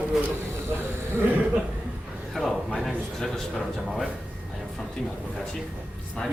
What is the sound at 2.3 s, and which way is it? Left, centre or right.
Speech, centre.